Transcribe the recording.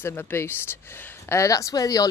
Them a boost. That's where the olive